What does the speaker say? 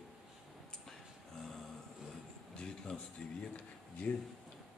XIX век, где